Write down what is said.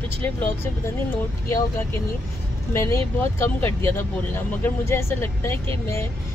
पिछले व्लॉग से पता नहीं नोट किया होगा कि नहीं, मैंने बहुत कम कर दिया था बोलना, मगर मुझे ऐसा लगता है कि मैं।